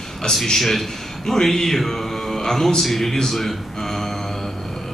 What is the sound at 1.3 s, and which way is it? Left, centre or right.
Mantra, centre.